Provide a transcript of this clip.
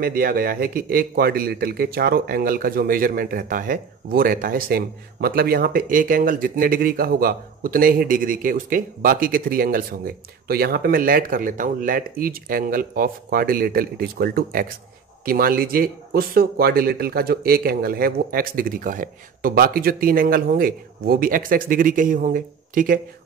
में दिया गया है कि एक क्वाड्रिलेटरल के चारों एंगल का जो मेजरमेंट रहता है वो रहता है सेम। मतलब यहाँ पे एक एंगल जितने डिग्री का होगा उतने ही डिग्री के उसके बाकी के 3 एंगल्स होंगे। तो यहाँ पे मैं लेट कर लेता हूँ, let each angle of quadrilateral it is equal to x, कि मान लीजिए उस क्वाड्रिलेटरल का जो एक एंगल है वो x degree का है, तो बाकी जो 3 एंगल होंगे वो भी x x degree के ही होंगे, ठीक है।